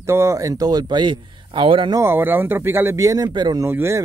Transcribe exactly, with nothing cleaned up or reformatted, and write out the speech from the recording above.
Todo, en todo el país. Ahora no, ahora los tropicales vienen, pero no llueve.